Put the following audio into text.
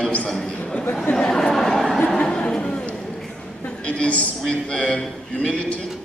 Have something. It is with humility.